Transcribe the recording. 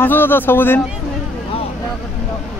ହସୁଛ ତ ସବୁଦିନ।